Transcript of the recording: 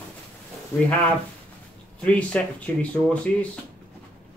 We have 3 set of chili sauces.